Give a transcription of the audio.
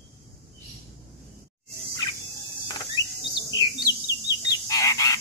(no speech)